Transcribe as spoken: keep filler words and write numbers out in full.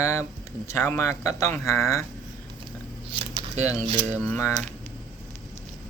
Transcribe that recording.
บตื่นเช้ามาก็ต้องหา เครื่องดื่มมา